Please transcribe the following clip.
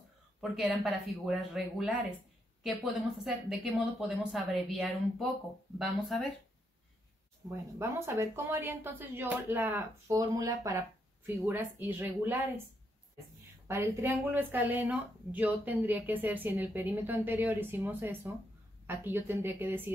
Porque eran para figuras regulares. ¿Qué podemos hacer? ¿De qué modo podemos abreviar un poco? Vamos a ver. Bueno, vamos a ver cómo haría entonces yo la fórmula para figuras irregulares. Para el triángulo escaleno yo tendría que hacer, si en el perímetro anterior hicimos eso, aquí yo tendría que decir